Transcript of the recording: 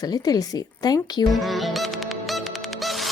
ಅಲ್ಲಿ ತಿಳಿಸಿ. Thank you.